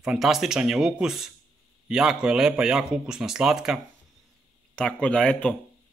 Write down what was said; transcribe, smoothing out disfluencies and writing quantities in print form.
Fantastičan je ukus, jako je lepa, jako ukusna, slatka, tako da eto.